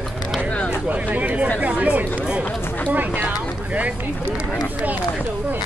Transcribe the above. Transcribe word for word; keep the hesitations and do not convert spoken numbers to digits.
Right now. Okay?